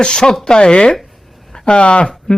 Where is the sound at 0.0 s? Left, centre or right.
Left.